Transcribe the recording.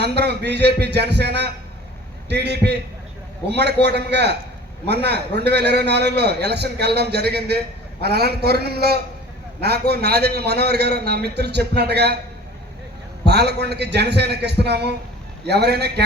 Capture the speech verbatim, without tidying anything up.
అందరం BJP, Janasena, TDP ఉమ్మడి కూటమిగా మొన్న రెండు వేల ఇరవై నాలుగులో ఎలక్షన్కి వెళ్ళడం జరిగింది. మరి అలాంటి తరుణంలో నాకు నాదెండ్ల మనోహర్ గారు, నా మిత్రులు చెప్పినట్టుగా పాలకొండకి జనసేనకి ఇస్తున్నాము. ఎవరైనా.